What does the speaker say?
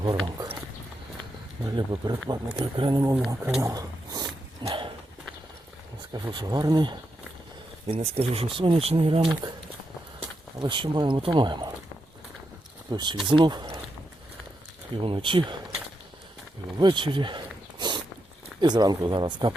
Ранку. Любі передплатники україномовного каналу. Не скажу, що гарний, і не скажу, що сонячний ранок. Але що маємо, то маємо. Дощик знов і вночі, і ввечері, і зранку зараз капає.